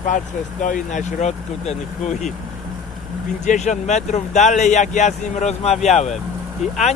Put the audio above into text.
Patrzę, stoi na środku ten chuj. 50 metrów dalej, jak ja z nim rozmawiałem. I ani